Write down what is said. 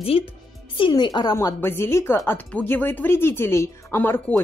Сильный аромат базилика отпугивает вредителей, а морковь.